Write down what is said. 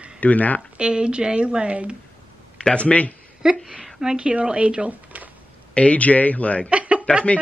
Doing that. AJ Leg. That's me. My cute little angel. AJ Leg. That's me.